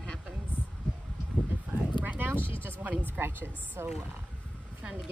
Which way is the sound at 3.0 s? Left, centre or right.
Right.